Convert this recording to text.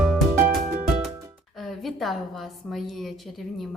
Вітаю вас, мої чарівні.